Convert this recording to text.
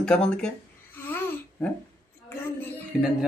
നിൽക്കാൻ വന്നിക്ക? പിന്നെന്തിനാ?